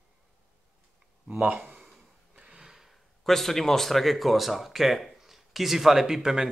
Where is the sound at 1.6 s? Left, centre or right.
Centre.